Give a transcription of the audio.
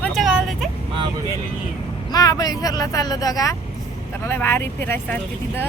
कोणत्या गावाला जायचंय? महाबळेश्वरला चाललो दोघा. तर लय भारी फिरायसारखे तिथं.